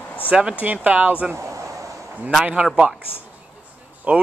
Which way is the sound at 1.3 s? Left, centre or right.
Right.